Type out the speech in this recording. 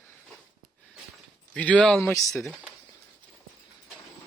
Videoya almak istedim.